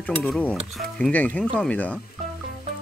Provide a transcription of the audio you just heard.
정도로 굉장히 생소합니다.